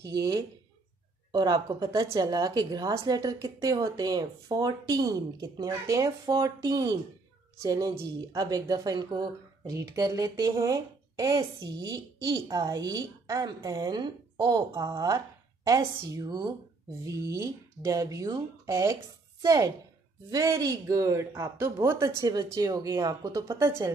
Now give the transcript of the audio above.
किए और आपको पता चला कि ग्रास लेटर कितने होते हैं? 14। कितने होते हैं? 14। चलें जी, अब एक दफ़ा इनको रीड कर लेते हैं। A C E I M N O R S U V W X Z। Very good, आप तो बहुत अच्छे बच्चे हो गए, आपको तो पता चल।